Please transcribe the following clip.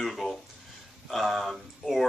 Google, or